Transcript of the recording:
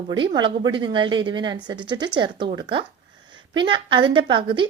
മുളക് പൊടി നിങ്ങളുടെ എരിവിനനുസരിച്ചിട്ട് ചേർത്ത് കൊടുക്കുക. പിന്നെ അതിന്റെ പകുതി